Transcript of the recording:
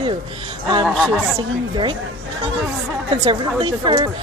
She was singing very kind of conservatively for